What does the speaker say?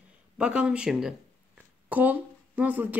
Bakalım şimdi. Kol nasıl